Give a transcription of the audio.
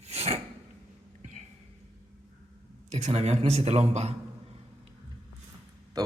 দেখছেন আমি আপনার সাথে লম্বা। তো।